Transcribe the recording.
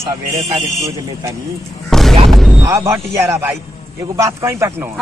सवेरे साझे रोज लेता नहीं। हाँ भटियारा भाई, एगो बात कहीं पार्टनर।